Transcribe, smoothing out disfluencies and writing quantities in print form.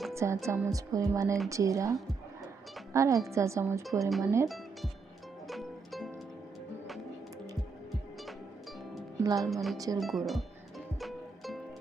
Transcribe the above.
চা চামচ পরিমাণের জিরা আর 1 চা চামচ পরিমাণের লাল মরিচের গুঁড়ো।